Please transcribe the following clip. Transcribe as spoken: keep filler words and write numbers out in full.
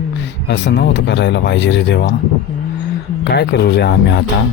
असं नव्हतं करायला पाहिजे रे देवा. काय करू रे आम्ही आता?